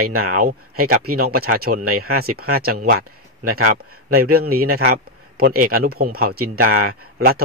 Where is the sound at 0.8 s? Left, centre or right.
Right.